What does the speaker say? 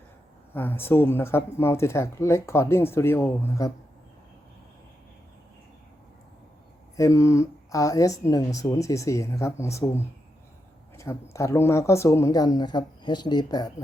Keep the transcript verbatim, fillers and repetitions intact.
Zoom นะครับ Multitrack Recording Studio นะครับ M R S หนึ่งศูนย์สี่สี่ นะครับของ Zoom นะครับถัดลงมาก็ Zoom เหมือนกันนะครับ เอช ดี แปด.